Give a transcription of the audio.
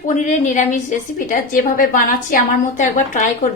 পনিরের নিরামিষ রেসিপিটা যেভাবে বানাচ্ছি আমার মতো একবার ট্রাই করবেন।